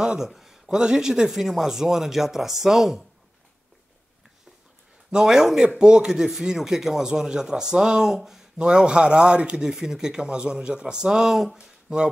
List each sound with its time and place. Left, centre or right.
0.0 s a man's voice: centre
0.3 s speech: centre
5.1 s speech: centre
8.6 s speech: centre
11.5 s speech: centre